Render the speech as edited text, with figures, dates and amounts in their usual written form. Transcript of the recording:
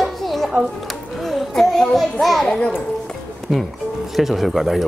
うん、化粧してるから大丈夫。